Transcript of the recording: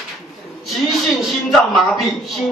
急性心脏麻痹，心。